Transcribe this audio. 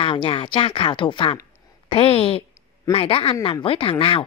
Vào nhà tra khảo thủ phạm. Thế mày đã ăn nằm với thằng nào?